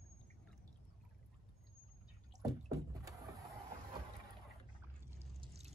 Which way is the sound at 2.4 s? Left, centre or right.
Centre.